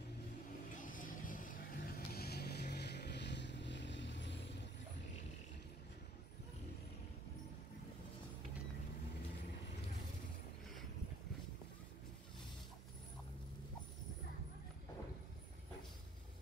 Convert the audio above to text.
(no speech)